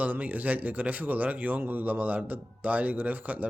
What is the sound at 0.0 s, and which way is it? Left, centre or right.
Speech, right.